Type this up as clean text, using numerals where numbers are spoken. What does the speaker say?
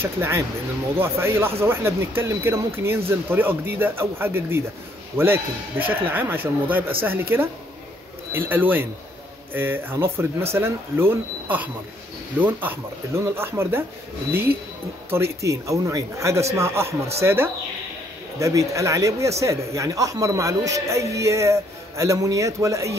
بشكل عام، لأن الموضوع في اي لحظة وإحنا بنتكلم كده ممكن ينزل طريقه جديدة أو حاجة جديدة، ولكن بشكل عام عشان الموضوع يبقى سهل كده، الألوان هنفرض مثلا لون أحمر، لون أحمر، اللون الأحمر ده ليه طريقتين أو نوعين، حاجة اسمها أحمر ساده، ده بيتقال عليه ابويا ساده، يعني أحمر معلوش اي المونيات ولا اي.